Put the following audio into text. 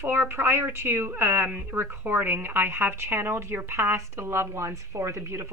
Prior to recording, I have channeled your past loved ones for the beautiful